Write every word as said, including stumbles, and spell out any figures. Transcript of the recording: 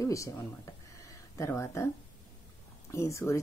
విషయం అన్నమాట. తర్వాత ఈ సూర్య.